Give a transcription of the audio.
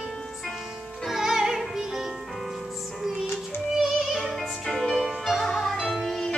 There be sweet dreams to carry.